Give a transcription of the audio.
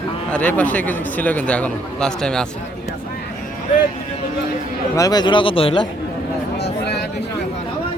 আর এই পাশে কিছু ছিল কিন্তু এখনো লাস্ট টাইমে আছে। ভাই ভাই, জোড়া কত হইলা?